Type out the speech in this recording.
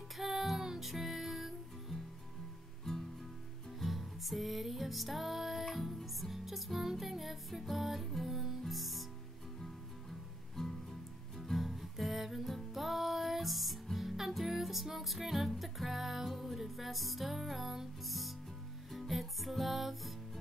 Come true. City of stars, just one thing everybody wants. There in the bars and through the smokescreen of the crowded restaurants. It's love.